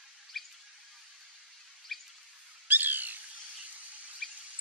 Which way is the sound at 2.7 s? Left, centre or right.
Right.